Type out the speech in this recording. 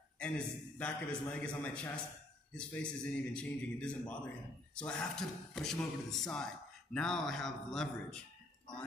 And his back of his leg is on my chest. His face isn't even changing. It doesn't bother him. So I have to push him over to the side. Now I have leverage.